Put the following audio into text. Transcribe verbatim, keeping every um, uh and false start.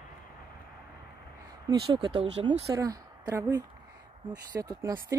Мешок это уже мусора, травы. Муж все тут настриг.